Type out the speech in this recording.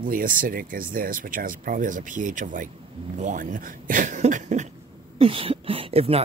Acidic as this, which probably has a pH of like 1, if not.